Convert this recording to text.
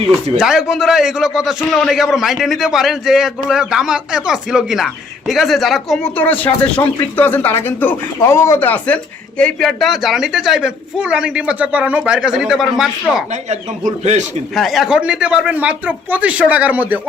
করছি ভাই। যাই হোক বন্ধুরা, এগুলো কথা শুনলে অনেকে আবার মাইন্ডে নিতে পারেন যে এগুলো দাম এত ছিল কিনা। ঠিক আছে, যারা কবুতরের সাথে সম্পৃক্ত আছেন তারা কিন্তু অবগত আছেন। এই পেয়ারটা যারা নিতে চাইবেন, ফুল রানিং ডিম বাচ্চা করানো, বাইরের কাছে নিতে পারেন মাত্র নাই, একদম ফুল ফ্রেশ কিন্তু। হ্যাঁ, এখন নিতে পারবেন মাত্র 2500 টাকার মধ্যে।